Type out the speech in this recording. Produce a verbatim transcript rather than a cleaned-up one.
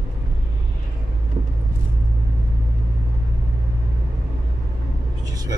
Ścisłe.